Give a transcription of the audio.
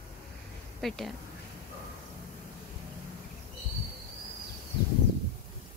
పెట్టారు.